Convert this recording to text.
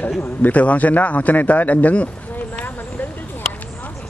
Biệt thự Hoàng Sinh đó, Hoàng Sinh này tới anh đứng.